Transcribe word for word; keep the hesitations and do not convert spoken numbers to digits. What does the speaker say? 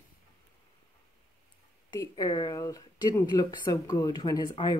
The Earl didn't look so good when his Irish.